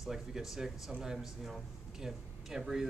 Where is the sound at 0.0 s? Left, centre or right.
Centre.